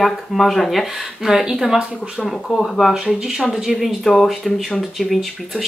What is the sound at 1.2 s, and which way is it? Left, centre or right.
Speech, centre.